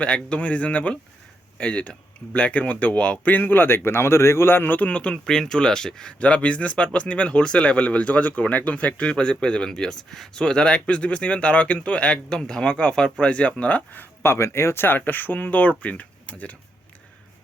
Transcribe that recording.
একদমই রিজনেবল। এই যেটা ব্ল্যাকের মধ্যে, ওয়াও, প্রিন্টগুলো দেখবেন, আমাদের রেগুলার নতুন নতুন প্রিন্ট চলে আসে। যারা বিজনেস পারপাস নেবেন, হোলসেল অ্যাভেলেবেল, যোগাযোগ করবেন, একদম ফ্যাক্টরি প্রাইসে পেয়ে যাবেন ভিউয়ার্স। সো যারা এক পিস দুই পিস নেবেন, তারাও কিন্তু একদম ধামাকা অফার প্রাইসে আপনারা পাবেন। এই হচ্ছে আরেকটা সুন্দর প্রিন্ট যেটা।